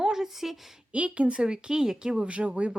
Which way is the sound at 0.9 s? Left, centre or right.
Right.